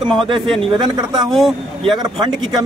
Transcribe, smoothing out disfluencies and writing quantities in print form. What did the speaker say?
महोदय से निवेदन करता हूं कि अगर फंड की कमी।